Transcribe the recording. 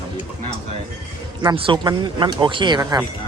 บีบผักนาวใส่ น้ำซุปมันโอเคนะครับ พริก